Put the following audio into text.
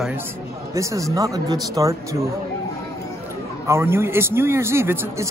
Guys, this is not a good start to our New Year. It's New Year's Eve. It's